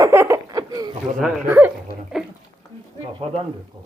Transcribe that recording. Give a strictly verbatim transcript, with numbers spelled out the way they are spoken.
Kafadan aşağı, kafadan. Kafadan diyor.